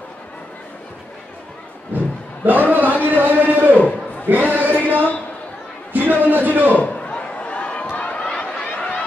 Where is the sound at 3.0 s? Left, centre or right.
Right.